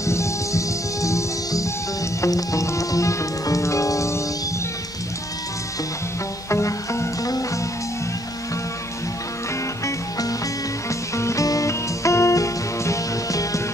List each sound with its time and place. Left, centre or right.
0.0 s music: left
6.5 s music: left
9.8 s music: left